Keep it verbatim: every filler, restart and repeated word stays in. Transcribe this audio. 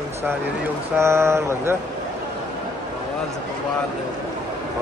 योङसान, यो योङसान भन्छ। बवाल छ, बवाल।